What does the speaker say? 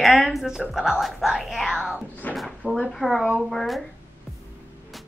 Ends, it's just gonna look so cute. I'm just gonna flip her over.